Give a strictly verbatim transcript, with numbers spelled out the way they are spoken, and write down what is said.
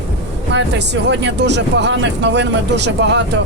Знаєте, сьогодні дуже поганих новин ми дуже багато.